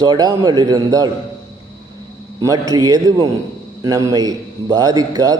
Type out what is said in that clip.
தொடாமல் இருந்தால் மற்ற எதுவும் நம்மை பாதிக்காது.